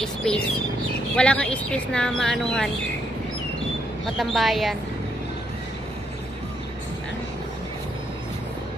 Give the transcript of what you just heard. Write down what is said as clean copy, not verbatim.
Space. Wala kang space na maanuhan, matambayan.